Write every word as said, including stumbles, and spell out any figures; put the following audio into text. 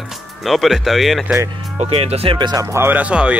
No, pero está bien, está bien. Ok, entonces empezamos. Abrazos abiertos.